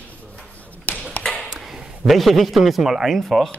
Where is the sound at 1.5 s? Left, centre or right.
Centre.